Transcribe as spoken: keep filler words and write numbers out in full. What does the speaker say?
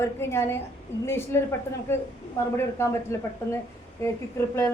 അവർക്ക് ഞാൻ ഇംഗ്ലീഷിലൊരു പെട്ടെന്ന് നമുക്ക് മറുപടി കൊടുക്കാൻ പറ്റില്ല, പെട്ടെന്ന് ക്വിക്ക് റിപ്ലൈ.